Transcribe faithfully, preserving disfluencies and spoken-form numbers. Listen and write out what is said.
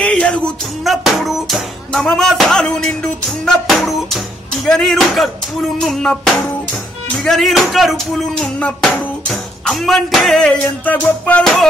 ఎదుగుతున్నప్పుడు, నవమాసాలు నిండుతున్నప్పుడు, ఇక నేను కడుపులున్నప్పుడు, ఇక నేను కడుపులున్నప్పుడు అమ్మంటే ఎంత గొప్పదో.